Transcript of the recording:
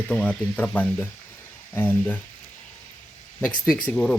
Itong ating trapand. And next week siguro.